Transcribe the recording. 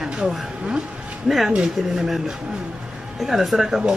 Awa. Ne y'a mɛn kelen ne mɛn dɔ. I kana saraka bɔ.